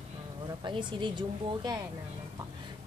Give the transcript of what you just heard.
Orang panggil sirih jumbo kan. Nampak.